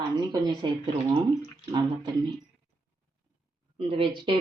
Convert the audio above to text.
தண்ணி கொஞ்சம் சேர்த்துருவோம், நல்ல தண்ணி. இந்த வெஜிடேபிள்.